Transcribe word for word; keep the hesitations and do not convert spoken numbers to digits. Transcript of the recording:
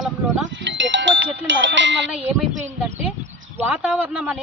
కాలంలోన ఎక్కువ చెట్లు నరకడం వల్ల ఏమైపోయిందంటే వాతావరణం అనేది.